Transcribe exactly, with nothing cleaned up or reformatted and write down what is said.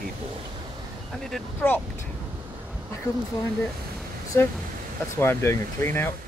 Keyboard, and it had dropped. I couldn't find it. So that's why I'm doing a clean out.